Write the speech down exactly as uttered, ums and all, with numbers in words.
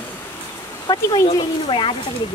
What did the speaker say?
कतिको इन्जोय लिनुभयो आज तपाईँले?